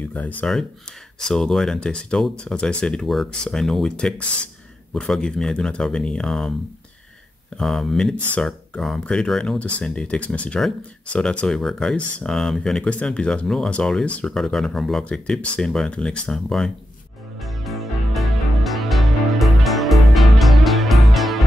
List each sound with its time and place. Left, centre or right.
0.1 s speech: centre
7.5 s speech: centre
17.4 s music: centre